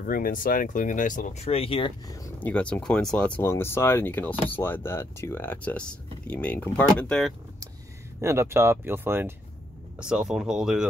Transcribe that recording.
Room inside, including a nice little tray here. You got some coin slots along the side, and you can also slide that to access the main compartment there. And up top, you'll find a cell phone holder.